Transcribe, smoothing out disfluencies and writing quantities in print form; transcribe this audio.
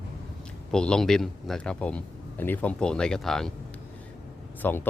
ปลูกลงดินนะครับผม อันนี้ผมปลูกในกระถาง สอง